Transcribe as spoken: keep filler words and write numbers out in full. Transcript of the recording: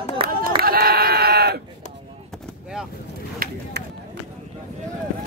गया।